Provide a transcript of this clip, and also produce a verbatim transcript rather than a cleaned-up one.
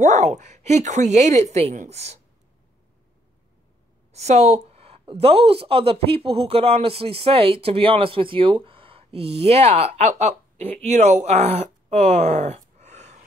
World. He created things. So those are the people who could honestly say, to be honest with you, yeah, I, I, you know, uh, uh,